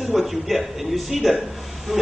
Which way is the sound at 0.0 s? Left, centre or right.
Centre.